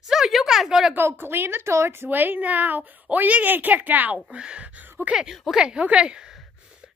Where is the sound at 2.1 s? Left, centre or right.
Right.